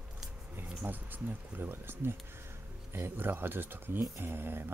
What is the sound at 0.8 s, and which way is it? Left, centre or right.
A man's voice, right.